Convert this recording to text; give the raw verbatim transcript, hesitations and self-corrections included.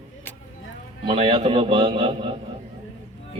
మన యాత్రలో భాగంగా.